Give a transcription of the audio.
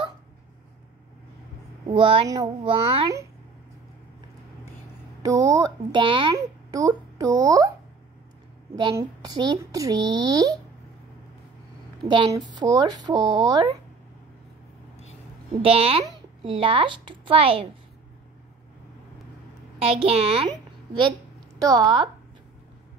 1 1 2, then 2 2, then 3 3, then 4 4, then last 5. Again with top.